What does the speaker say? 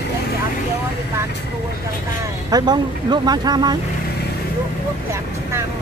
គេអត់យកវាបានស្រួលចឹងដែរ ហើយបងលក់បានឆ្នាំហើយ? លក់4 5ឆ្នាំ។